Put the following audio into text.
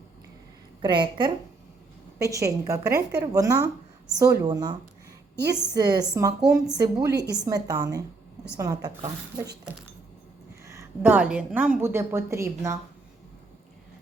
Крекер, печенька крекер, вона сольона із смаком цибулі і сметани. Ось вона така, бачите? Далі нам буде потрібна